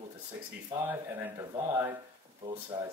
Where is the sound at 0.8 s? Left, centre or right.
Centre.